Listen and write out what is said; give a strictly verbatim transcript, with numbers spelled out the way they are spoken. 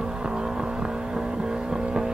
(no speech)